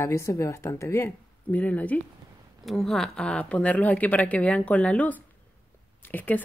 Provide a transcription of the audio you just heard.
Se ve bastante bien. Mírenlo allí. Vamos a ponerlos aquí para que vean con la luz. Es que